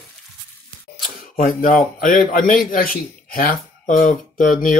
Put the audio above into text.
All right, now I made actually half of the